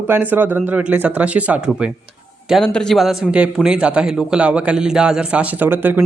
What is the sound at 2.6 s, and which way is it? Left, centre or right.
A man's voice, centre.